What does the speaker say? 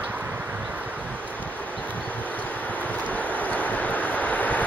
(no speech)